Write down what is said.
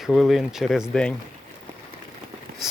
Хвилин через день.